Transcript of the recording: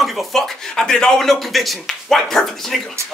Don't give a fuck. I did it all with no conviction. White privilege, nigga.